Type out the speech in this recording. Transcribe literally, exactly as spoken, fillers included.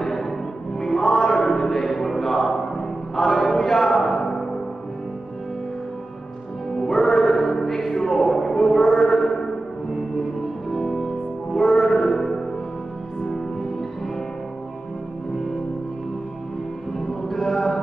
We honor you today, Lord God. Hallelujah. Worthy. Thank you, Lord. You are worthy. You are worthy. Oh God.